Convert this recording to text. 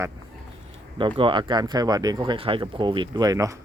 แล้วก็อาการไข้หวัดเองก็คล้ายๆกับโควิดด้วยเนาะ